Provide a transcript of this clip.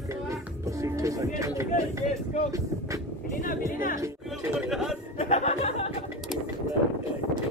Pussy tastes like tangerine. Let's go. Bili na, bili na.